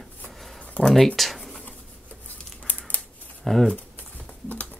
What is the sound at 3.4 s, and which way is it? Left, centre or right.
Speech, centre.